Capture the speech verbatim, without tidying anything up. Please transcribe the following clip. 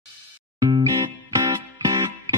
(no speech)